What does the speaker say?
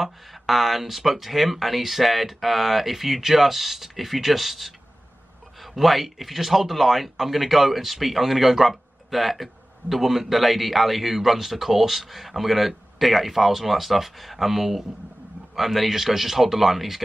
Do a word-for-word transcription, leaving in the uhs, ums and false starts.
And spoke to him, and he said, uh, if you just, if you just wait, if you just hold the line, I'm gonna go and speak, I'm gonna go and grab the, the woman, the lady, Ali, who runs the course, and we're gonna dig out your files and all that stuff, and we'll, and then he just goes, just hold the line. He's